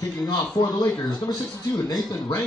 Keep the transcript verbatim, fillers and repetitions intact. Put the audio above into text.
Kicking off for the Lakers, number sixty-two, Nathan Rankin.